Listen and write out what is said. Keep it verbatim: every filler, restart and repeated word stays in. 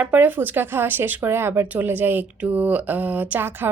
তারপরে ফুচকা খাওয়া শেষ করে আবার চলে যাই একটু চা খাওয়ার।